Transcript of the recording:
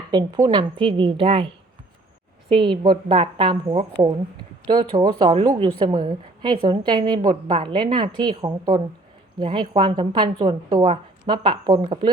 เป็นผู้นำที่ดีได้ 4. บทบาทตามหัวโขน โจโฉสอนลูกอยู่เสมอ ให้สนใจในบทบาทและหน้าที่ของตน อย่าให้ความสัมพันธ์ส่วนตัวมาปะปนกับเรื่อง